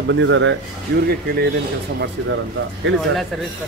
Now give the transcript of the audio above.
ಬಂದಿದ್ದಾರೆ, ಇವ್ರಿಗೆ ಕೇಳಿ ಏನೇನು ಕೆಲಸ ಮಾಡಿಸಿದ್ದಾರೆ ಅಂತ ಹೇಳಿ ಸರ್. ಒಳ್ಳೆ ಸರ್ವಿಸ್.